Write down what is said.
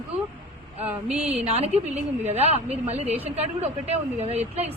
మీ నాన్నకి బిల్డింగ్ ఉంది కదా, మీరు మళ్ళీ రేషన్ కార్డు కూడా ఒకటే ఉంది కదా, ఎట్లా?